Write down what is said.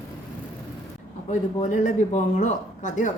അപ്പോൾ ഇതുപോലെയുള്ള വിഭവങ്ങളോ കഥയോ.